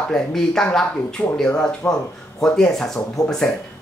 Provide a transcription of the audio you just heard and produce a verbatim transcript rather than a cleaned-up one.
เลยมีตั้งรับอยู่ช่วงเดียวก็ช่วงโค้ชเตี้ยสะสมพบประเสริฐ